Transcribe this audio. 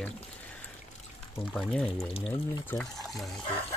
Pompanya ya ini aja. Nah, itu.